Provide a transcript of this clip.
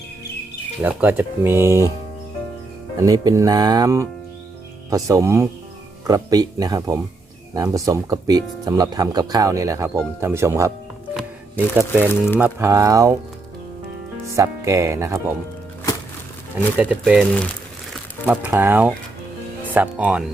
แล้วก็จะมี อันนี้เป็นน้ำ ผสม กะปินะครับผมน้ำผสมกะปิสำหรับทำกับข้าวนี่แหละครับผมท่านผู้ชมครับ นี่ก็เป็นมะพร้าว สับแก่นะครับผม อันนี้ก็จะเป็น มะพร้าว สับอ่อน